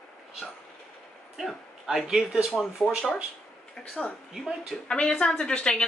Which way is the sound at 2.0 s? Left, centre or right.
Centre.